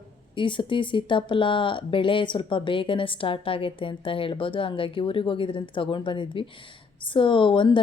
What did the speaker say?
ಈ ಸತಿ ಸೀತಾಫಲ ಬೆಳೆ ಸ್ವಲ್ಪ ಬೇಗನೆ ಸ್ಟಾರ್ಟ್ ಆಗೈತೆ ಅಂತ ಹೇಳ್ಬೋದು. ಹಂಗಾಗಿ ಊರಿಗೆ ಹೋಗಿದ್ರಿಂದ ತೊಗೊಂಡು ಬಂದಿದ್ವಿ. ಸೊ ಒಂದು.